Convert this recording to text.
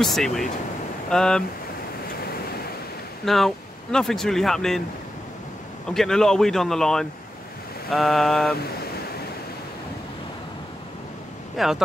Seaweed. Now, nothing's really happening. I'm getting a lot of weed on the line. Yeah, I